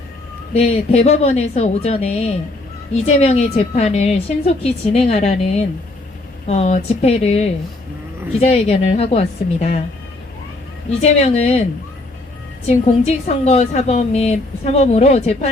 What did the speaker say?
네, 대법원에서 오전에 이재명의 재판을 신속히 진행하라는 집회를 기자회견을 하고 왔습니다. 이재명은 지금 공직선거 사범으로 재판.